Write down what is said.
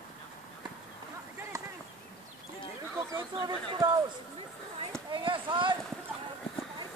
Nico, geht's oder willst du raus? Enges halt!